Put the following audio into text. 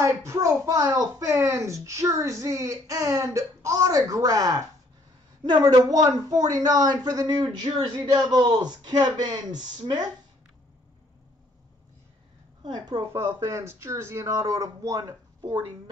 High profile fans jersey and autograph. Number to 149 for the New Jersey Devils, Kevin Smith. High profile fans jersey and auto out of 149.